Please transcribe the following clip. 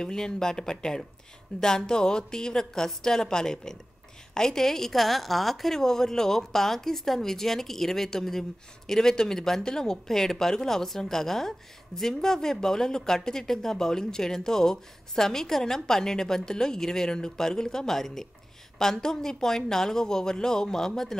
Pavilion బాట పట్టాడు. దాంతో తీవ్ర కష్టాల పాలైపోయింది. అయితే ఇక ఆఖరి ఓవర్లో పాకిస్తాన్ విజయానికి 29 బంతుల్లో 37 పరుగులు అవసరం కాగా జింబాబ్వే బౌలర్లు కట్టుదిట్టంగా బౌలింగ్ చేయడంతో సమీకరణం 12 బంతుల్లో 22 పరుగులుగా మారింది. 19.4 ఓవర్లో మహమ్మద్